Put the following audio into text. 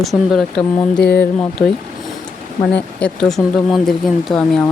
সুন্দর একটা মন্দিরের মতোই, মানে এত সুন্দর মন্দির কিন্তু আমি আমার।